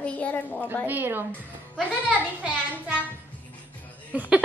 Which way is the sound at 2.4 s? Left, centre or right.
Centre.